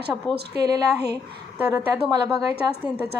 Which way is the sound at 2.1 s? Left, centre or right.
Centre.